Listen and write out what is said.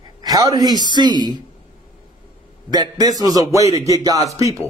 How did he see that this was a way to get God's people?